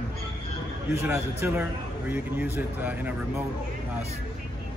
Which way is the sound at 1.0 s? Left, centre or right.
Centre.